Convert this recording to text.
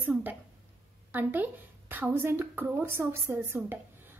ఉంటాయి. అంటే 1000 crores of cells ఉంటాయి.